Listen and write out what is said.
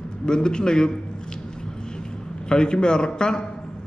വെന്തിട്ടുണ്ടെങ്കിലും കഴിക്കുമ്പോൾ ഇറക്കാൻ.